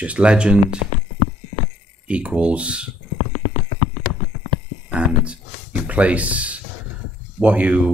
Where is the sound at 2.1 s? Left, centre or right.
Right.